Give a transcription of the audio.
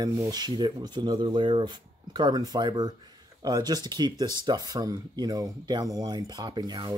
And we'll sheet it with another layer of carbon fiber just to keep this stuff from, you know, down the line popping out.